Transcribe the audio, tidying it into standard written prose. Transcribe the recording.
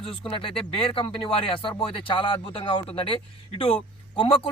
చూసుకున్నట్లయితే bear company వారి అసర్బో అయితే చాలా అద్భుతంగా ఉంటుందండి. ఇటు కొమ్మకు.